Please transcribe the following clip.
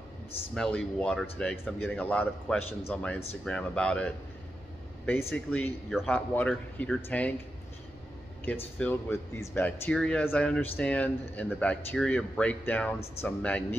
Smelly water today because I'm getting a lot of questions on my Instagram about it. Basically, your hot water heater tank gets filled with these bacteria, as I understand, and the bacteria break down some